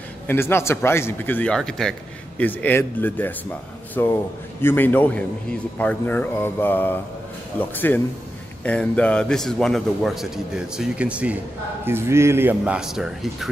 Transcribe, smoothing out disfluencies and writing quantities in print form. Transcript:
And it's not surprising because the architect is Ed Ledesma. So you may know him. He's a partner of Locsin, and this is one of the works that he did. So you can see he's really a master.